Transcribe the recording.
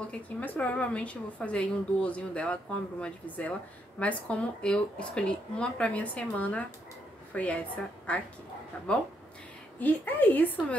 Coloquei aqui, mas provavelmente eu vou fazer aí um duozinho dela com a Bruma de Vizela. Mas como eu escolhi uma pra minha semana, foi essa aqui, tá bom? E é isso, meus.